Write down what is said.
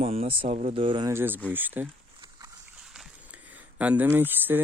Zamanla sabrı da öğreneceğiz bu işte. Yani demek istediğim.